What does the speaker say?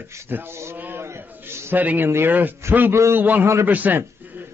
That's setting in the earth, true blue, 100%.